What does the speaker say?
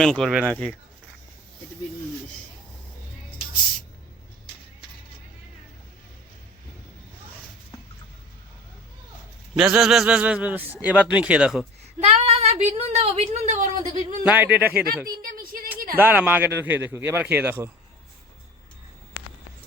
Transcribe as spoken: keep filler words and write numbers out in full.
করবে নাকি? ব্যাস ব্যাস ব্যাস ব্যাস ব্যাস ব্যাস, এবার তুমি খেয়ে দেখো। দাঁড়া দাঁড়া, বিট নুন দেবো, বিট নুন দেবো ওর মধ্যে, বিট নুন। না, এটা এটা খেয়ে দেখো। তিনটে মিশিয়ে দেখি না। দাঁড়া, মা এটা খেয়ে দেখো, এবার খেয়ে দেখো।